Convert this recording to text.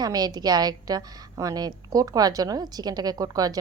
আমি এদিকে আরেকটা মানে কোট করার জন্য, চিকেনটাকে কোট করার জন্য।